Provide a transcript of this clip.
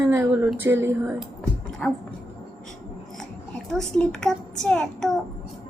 না, এগুলো জেলি হয়। এত স্লিপ খাচ্ছে, এত।